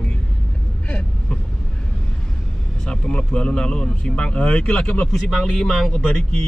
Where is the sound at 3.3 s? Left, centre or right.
Left.